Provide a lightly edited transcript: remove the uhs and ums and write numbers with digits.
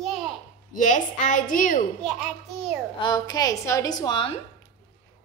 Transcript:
Yeah. Yes, I do. Yeah, I do. Okay, so this one.